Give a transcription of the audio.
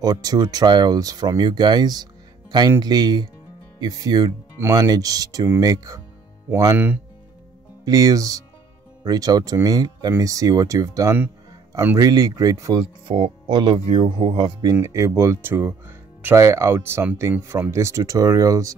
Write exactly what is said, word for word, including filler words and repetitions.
or two trials from you guys. Kindly, if you manage to make one, please reach out to me. Let me see what you've done. I'm really grateful for all of you who have been able to try out something from these tutorials.